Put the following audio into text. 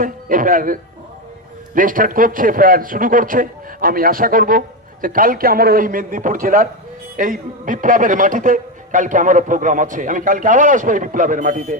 FIR register করছে, FIR শুরু করছে। আমি আশা করব যে কালকে আমার ওই মেদিনীপুর জেলার এই বিপ্লবের মাটিতে কালকে আমারও প্রোগ্রাম আছে, আমি কালকে আবার আসবো এই বিপ্লবের মাটিতে।